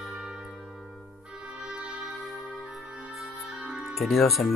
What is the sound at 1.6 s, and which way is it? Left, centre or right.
Music, centre.